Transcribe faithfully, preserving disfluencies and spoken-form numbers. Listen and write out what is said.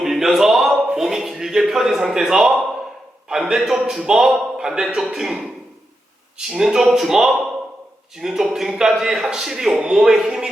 밀면서 몸이 길게 펴진 상태에서 반대쪽 주먹, 반대쪽 등, 지는 쪽 주먹, 지는 쪽 등까지 확실히 온몸에 힘이.